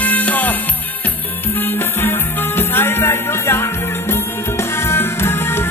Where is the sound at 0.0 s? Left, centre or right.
Left.